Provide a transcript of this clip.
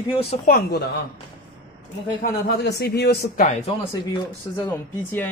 CPU 是换过的啊，我们可以看到它这个 CPU 是改装的 CPU，是这种 BGA。